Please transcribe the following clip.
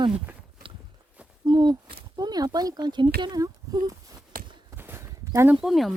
뭐 뽀미 아빠니까 재밌잖아요. 나는 뽀미 엄마.